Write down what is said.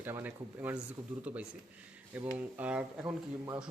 এটা মানে খুব এমার্জেন্সি, খুব দ্রুত পাইছি। এবং এখন কি?